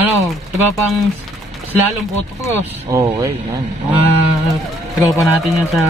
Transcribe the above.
Ano, tropang slalom autocross. Okay, yan. Mga tropa natin yan sa